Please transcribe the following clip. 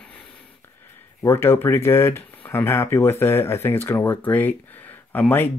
Worked out pretty good. I'm happy with it. I think it's going to work great. I might